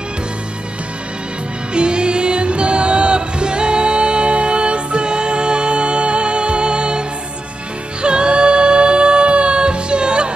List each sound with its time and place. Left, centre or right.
1.7 s music: right